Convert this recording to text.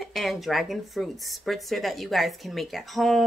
And dragon fruit spritzer that you guys can make at home.